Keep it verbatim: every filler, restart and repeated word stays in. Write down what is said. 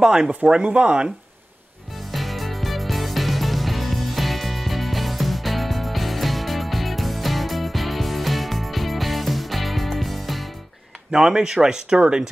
Combine before I move on. Now I made sure I stirred until